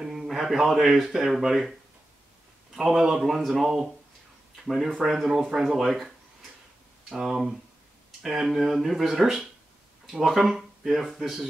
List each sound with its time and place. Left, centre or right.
0.0 s speech: centre